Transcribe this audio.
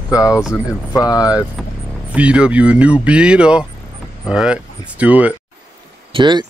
2005 VW New Beetle. All right, let's do it. Okay.